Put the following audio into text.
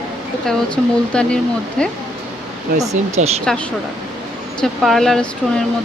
এটা হচ্ছে মুলতানির মধ্যে। Price same 400। 400 টাকা। হচ্ছে পার্লার স্টোনের মধ্যে।